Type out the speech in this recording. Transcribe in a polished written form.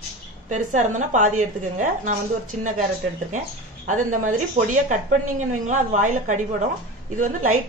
பெருசாக இருந்ததுன்னா பாதி எடுத்துக்கோங்க. நான் வந்து ஒரு சின்ன கேரட் எடுத்திருக்கேன். அது இந்த மாதிரி பொடியாக கட் பண்ணிங்கன்னு வைங்களேன், அது வாயில் கடிபடும். இது வந்து லைட்.